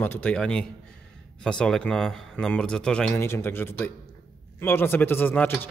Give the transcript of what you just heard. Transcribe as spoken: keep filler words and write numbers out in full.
Ma tutaj ani fasolek na, na amortyzatorze, ani na niczym, także tutaj można sobie to zaznaczyć.